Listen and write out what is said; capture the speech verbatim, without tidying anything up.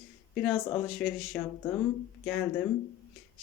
Biraz alışveriş yaptım. Geldim.